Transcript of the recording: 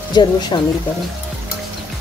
ज़रूर शामिल करें।